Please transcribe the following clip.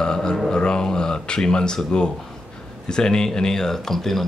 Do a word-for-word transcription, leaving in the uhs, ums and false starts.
Around uh, three months ago. Is there any any uh, complaint on?